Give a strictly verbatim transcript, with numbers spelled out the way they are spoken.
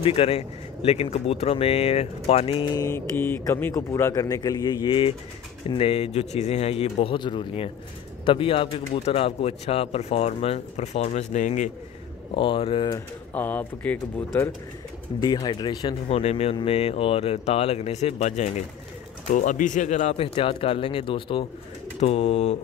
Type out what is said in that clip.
भी करें, लेकिन कबूतरों में पानी की कमी को पूरा करने के लिए ये ने जो चीज़ें हैं ये बहुत ज़रूरी हैं। तभी आपके कबूतर आपको अच्छा परफॉर्मेंस परफॉर्मेंस देंगे और आपके कबूतर डिहाइड्रेशन होने में उनमें और ता लगने से बच जाएंगे। तो अभी से अगर आप एहतियात कर लेंगे दोस्तों तो।